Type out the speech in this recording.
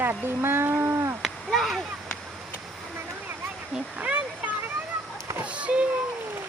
าศดีมาก นี่ค่ะ